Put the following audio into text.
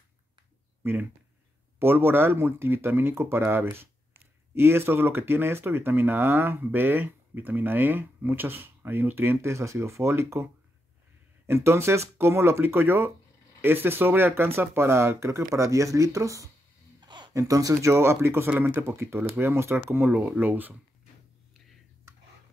Miren, polvo oral multivitamínico para aves. Y esto es lo que tiene esto: vitamina A, B, vitamina E, muchas hay nutrientes, ácido fólico. Entonces, ¿cómo lo aplico yo? Este sobre alcanza para, creo que para 10 litros. Entonces yo aplico solamente poquito. Les voy a mostrar cómo lo uso.